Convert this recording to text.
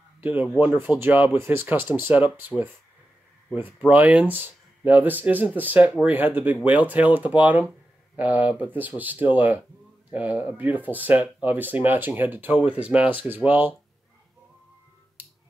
Did a wonderful job with his custom setups with Brian's. Now, this isn't the set where he had the big whale tail at the bottom, but this was still a beautiful set, obviously matching head to toe with his mask as well.